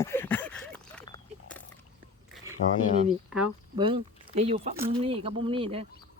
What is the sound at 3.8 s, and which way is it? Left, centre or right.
Speech, centre.